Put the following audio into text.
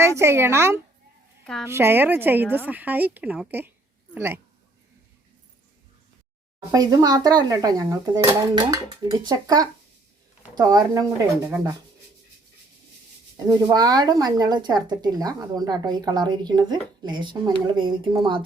ചെയ്യണം, ഷെയർ ചെയ്ത് സഹായിക്കണം. ഓക്കെ അല്ലേ? അപ്പം ഇത് മാത്രമല്ല കേട്ടോ, ഞങ്ങൾക്കിത് ഇവിടെ നിന്ന് ഇടിച്ചക്ക തോരനും കൂടെ ഉണ്ട് കണ്ടോ. ഇത് ഒരുപാട് മഞ്ഞൾ ചേർത്തിട്ടില്ല, അതുകൊണ്ടാട്ടോ ഈ കളർ ഇരിക്കുന്നത്. ലേശം മഞ്ഞൾ വേവിക്കുമ്പോൾ മാത്രം.